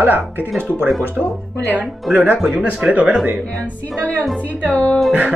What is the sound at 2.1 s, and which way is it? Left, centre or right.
Speech, centre.